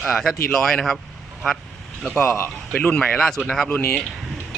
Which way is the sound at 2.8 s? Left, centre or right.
Left.